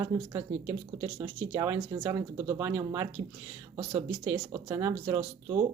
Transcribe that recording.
Ważnym wskaźnikiem skuteczności działań związanych z budowaniem marki osobistej jest ocena wzrostu.